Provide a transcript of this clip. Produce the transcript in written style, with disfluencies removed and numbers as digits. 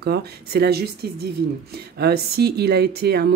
C'est la justice divine. Si il a été un